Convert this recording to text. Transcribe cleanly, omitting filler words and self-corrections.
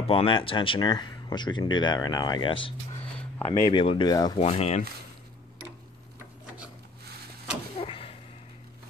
Up on that tensioner, which we can do that right now, I guess. I may be able to do that with one hand.